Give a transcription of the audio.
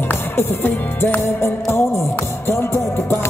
If you freak down and own it, come break it.